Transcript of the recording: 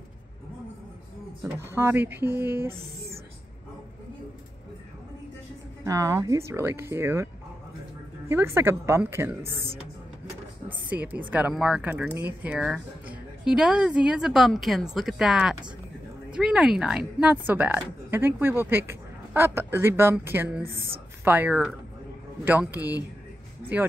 Little hobby piece. Oh, he's really cute. He looks like a Bumkins. Let's see if he's got a mark underneath here. He does. He is a Bumkins. Look at that. $3.99. Not so bad. I think we will pick up the Bumkins fire donkey. See how